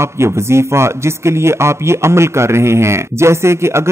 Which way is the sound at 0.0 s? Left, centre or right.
Right.